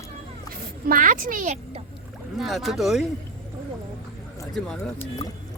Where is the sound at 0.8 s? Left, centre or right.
Right.